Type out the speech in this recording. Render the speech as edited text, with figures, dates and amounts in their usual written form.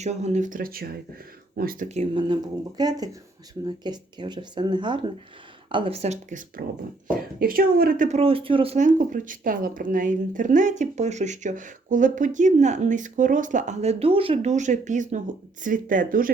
Нічого не втрачаю. Ось такий у мене був букетик. Ось воно якесь таке вже все негарне, але все ж таки спробую. Якщо говорити про ось цю рослинку, прочитала про неї в інтернеті, пишу, що кулеподібна, низькоросла, але дуже-дуже пізно цвіте, дуже.